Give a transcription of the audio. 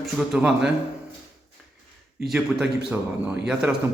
Przygotowane. Idzie płyta gipsowa. No i ja teraz tą